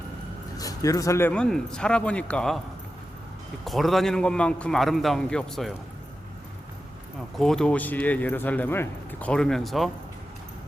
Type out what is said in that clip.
예루살렘은 살아보니까 걸어다니는 것만큼 아름다운 게 없어요. 고도시의 예루살렘을 이렇게 걸으면서.